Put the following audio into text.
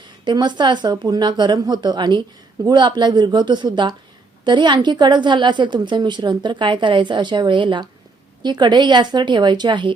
ते मस्त असं पुन्हा गरम होतं आणि गूळ आपला विरघळतो सुद्धा. तरी आणखी कडक झालं असेल तुमचं मिश्रण तर काय करायचं अशा वेळेला की कढई गॅसवर ठेवायची आहे.